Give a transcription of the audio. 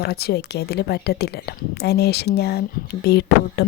കുറച്ച് വയ്ക്കുക, ഇതിൽ പറ്റത്തില്ലല്ലോ. അതിനുശേഷം ഞാൻ ബീട്രൂട്ടും.